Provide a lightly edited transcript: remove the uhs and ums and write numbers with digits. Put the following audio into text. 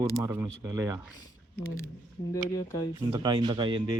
ஒரு மாதிரி இருக்குன்னு வச்சுக்கோ இல்லையா? இந்த ஏரியா காய். இந்த காய் எந்த.